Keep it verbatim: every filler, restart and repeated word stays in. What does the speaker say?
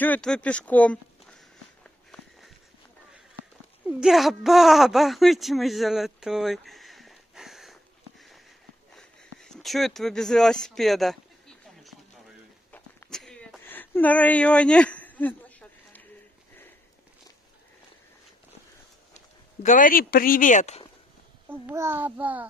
Чё это вы пешком? Да, баба, ой, ты мой золотой. Чё это вы без велосипеда? На районе. Говори привет. Баба.